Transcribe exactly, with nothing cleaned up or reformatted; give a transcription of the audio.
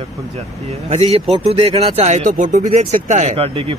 खुल जाती है। अच्छा, ये फोटो देखना चाहे तो फोटो भी देख सकता है। गाड़ी की।